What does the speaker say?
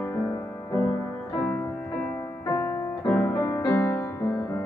(no speech)